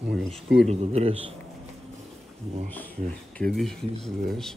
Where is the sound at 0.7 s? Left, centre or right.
Right.